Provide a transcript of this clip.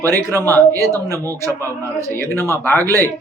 પરિક્રમા એ તમને મોક્ષ અપાવનારું છે. યજ્ઞમાં ભાગ લઈ.